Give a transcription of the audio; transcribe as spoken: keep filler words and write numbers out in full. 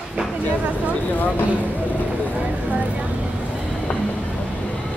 Tenías razón. Para allá.